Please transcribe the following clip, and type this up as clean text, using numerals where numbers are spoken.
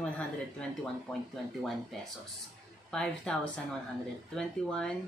121.21 pesos. 5,121.